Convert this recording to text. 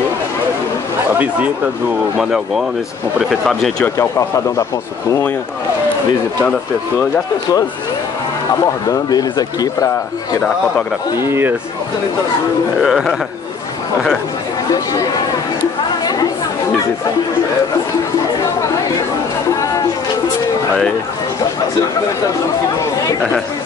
A visita do Manuel Gomes com o prefeito Fábio Gentil aqui ao calçadão da Afonso Cunha, visitando as pessoas e as pessoas abordando eles aqui para tirar fotografias. Visita. Aí.